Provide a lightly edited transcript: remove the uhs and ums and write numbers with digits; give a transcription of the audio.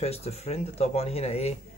Best friend طبعا هنا إيه؟